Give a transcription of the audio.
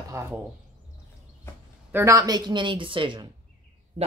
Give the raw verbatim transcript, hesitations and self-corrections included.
Pothole. They're not making any decision.